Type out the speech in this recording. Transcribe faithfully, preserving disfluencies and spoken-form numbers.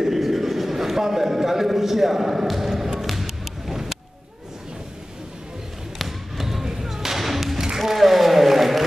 Πάμε, καλή επιτυχία.